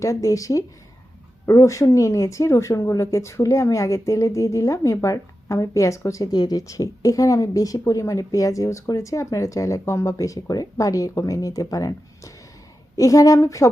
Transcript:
দেশি রসুন নিয়ে নিয়েছি। রসুনগুলোকে ছুলে আমি আগে তেলে দিয়ে দিলাম। এবার আমি পেঁয়াজ কুচি দিয়ে দিচ্ছি। এখানে আমি বেশি পরিমাণে পেঁয়াজ ইউজ করেছি, আপনারা চাইলে কম বা বেশি করে বাড়িয়ে কমিয়ে নিতে পারেন। এখানে আমি সব।